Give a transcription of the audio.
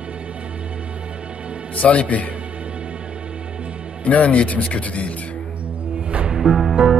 Salih Bey, inanın niyetimiz kötü değildi.